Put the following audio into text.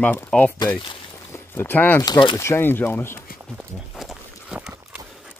My off day. The times start to change on us.